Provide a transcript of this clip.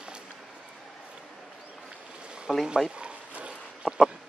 បលីង3។